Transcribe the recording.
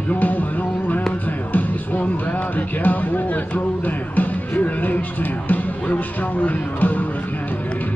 Going on round town. It's one rowdy cowboy throwdown here in H-Town, where we're stronger than a hurricane.